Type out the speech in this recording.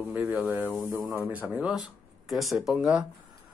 Un vídeo de uno de mis amigos que se ponga.